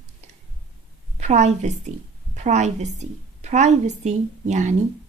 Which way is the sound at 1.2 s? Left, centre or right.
Right.